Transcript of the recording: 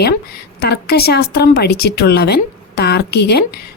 തർക്കശാസ്ത്രം പഠിച്ചിട്ടുള്ളവൻ താർക്കികൻ.